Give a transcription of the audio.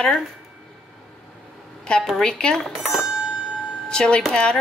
Paprika, chili powder.